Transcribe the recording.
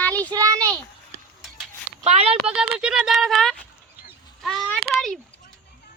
આલીશરા ને. પાડલ પગારમાં કેટલા દાડા થાય? આ અઠવાડિયું.